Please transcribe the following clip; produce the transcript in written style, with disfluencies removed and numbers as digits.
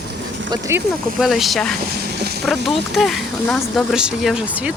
Потрібно, купили ще продукти. У нас добре, що є вже світло.